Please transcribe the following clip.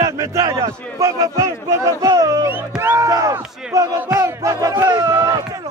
Las metrallas. ¡Pum, pum, pum, pum, pum, pum! ¡Pum, pum, pum, pum, pum, pum!